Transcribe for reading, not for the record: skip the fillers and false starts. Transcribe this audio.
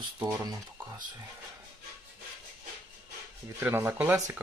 Сторону показую. Вітрина на колесиках.